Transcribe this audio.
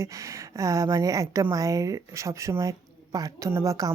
মানে একটা মায়ের সবসময় প্রার্থনা বা।